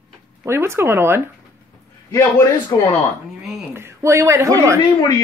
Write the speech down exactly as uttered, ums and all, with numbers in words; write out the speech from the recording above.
William, what's going on? Yeah, what is going on? What do you mean? What William, wait, hold on. do you mean, what do you